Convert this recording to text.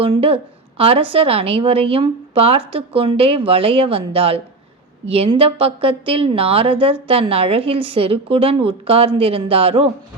கொண்டு அரசர் அனைவரையும் பார்த்து கொண்டே வளைய வந்தாள். எந்த பக்கத்தில் நாரதர் தன் அழகில் செருக்குடன் உட்கார்ந்திருந்தாரோ.